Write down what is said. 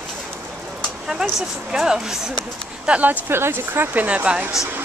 Handbags are for girls. That like to put loads of crap in their bags.